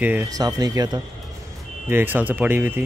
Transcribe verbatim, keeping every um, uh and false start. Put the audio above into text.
साफ़ नहीं किया था, जो एक साल से पड़ी हुई थी।